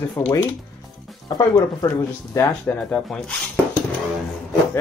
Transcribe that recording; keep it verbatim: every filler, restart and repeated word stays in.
It for weight? I probably would have preferred it was just a dash then at that point.